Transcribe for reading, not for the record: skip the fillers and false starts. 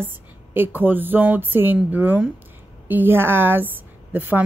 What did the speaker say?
A consulting room. It has the family.